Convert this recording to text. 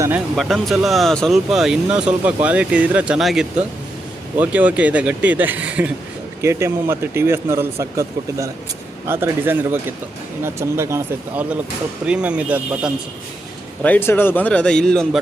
Buttons ಎಲ್ಲ ಸ್ವಲ್ಪ ಇನ್ನೂ ಸ್ವಲ್ಪ ಕ್ವಾಲಿಟಿ ಇದ್ದರೆ ಚೆನ್ನಾಗಿತ್ತು. ಓಕೆ ಓಕೆ ಇದೆ, ಗಟ್ಟಿ ಇದೆ. KTM ಮತ್ತು TVSನವರಲ್ಲಿ ಸಖತ್ ಕೊಟ್ಟಿದ್ದಾರೆ. ಆ ಥರ ಡಿಸೈನ್ ಇರಬೇಕಿತ್ತು, ಇನ್ನೂ ಚೆಂದ ಕಾಣಿಸ್ತಿತ್ತು. ಅವ್ರದ್ದೆಲ್ಲ ಸ್ವಲ್ಪ ಪ್ರೀಮಿಯಮ್ ಇದೆ ಅದು ಬಟನ್ಸ್. ರೈಟ್ ಸೈಡಲ್ಲಿ ಬಂದರೆ ಅದೇ ಇಲ್ಲೊಂದು.